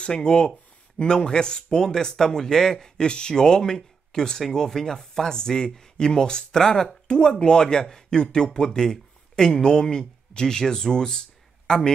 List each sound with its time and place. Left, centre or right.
0.0 s speech: left